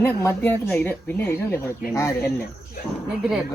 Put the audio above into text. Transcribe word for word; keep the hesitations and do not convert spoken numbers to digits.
எனக்கு மத்தியானத்துல இர பின்ன இரவுல கொடுக்கல என்ன? நிதிரை.